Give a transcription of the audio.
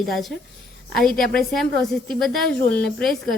લીધા છે. આ રીતે આપણે સેમ પ્રોસેસથી બધા જ રોલને પ્રેસ કરી.